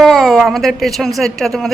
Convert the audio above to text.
আমাদের পেছন সাইডটা তোমাদের।